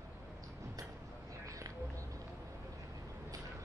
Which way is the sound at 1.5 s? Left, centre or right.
Right.